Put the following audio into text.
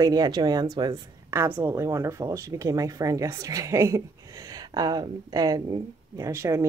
Lady at Joann's was absolutely wonderful. She became my friend yesterday, and showed me.